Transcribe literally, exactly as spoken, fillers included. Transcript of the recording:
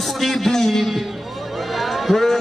उसकी दीद। हो।